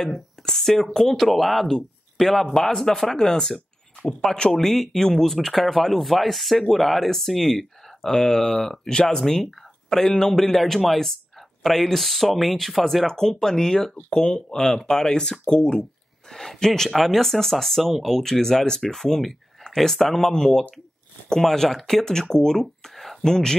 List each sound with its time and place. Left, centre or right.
0.0 s speech: centre
13.0 s speech: centre